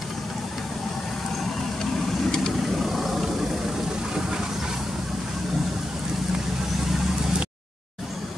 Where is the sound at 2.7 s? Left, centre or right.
Centre.